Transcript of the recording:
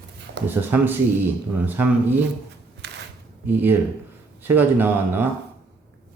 그래서 3C2 또는 3, 2, 2, 1 세 가지 나와, 안 나와?